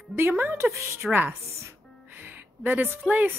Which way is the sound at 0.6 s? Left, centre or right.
Right.